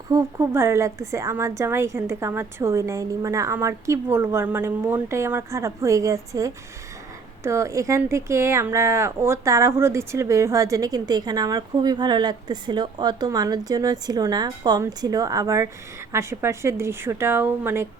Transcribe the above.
খুব খুব ভালো লাগতেছে। আমার জামাই এখান থেকে আমার ছবি নেয়নি, মানে আমার কি বলবো আর, মানে মনটাই আমার খারাপ হয়ে গেছে। তো এখান থেকে আমরা, ও তাড়াহুড়ো দিচ্ছিল বের হওয়ার জন্য, কিন্তু এখানে আমার খুবই ভালো লাগতেছিল। অত মানুষজনও ছিল না, কম ছিল। আবার আশেপাশের দৃশ্যটাও মানে।